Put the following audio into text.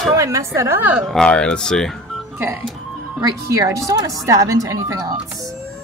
How I messed that up. All right, let's see. Okay, right here. I just don't want to stab into anything else.